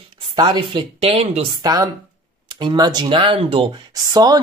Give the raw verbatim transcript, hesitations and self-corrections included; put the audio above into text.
Sta riflettendo, sta immaginando, sogna.